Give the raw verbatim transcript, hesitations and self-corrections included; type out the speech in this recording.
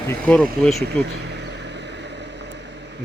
І короб лишу тут.